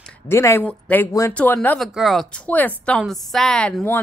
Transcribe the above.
Then they went to another girl, twist on the side and one.